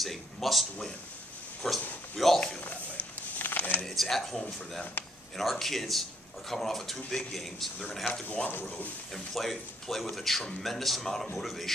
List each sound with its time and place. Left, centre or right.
0.0 s speech: centre
3.3 s a sound: left
3.8 s speech: centre
8.1 s speech: left
9.1 s speech: centre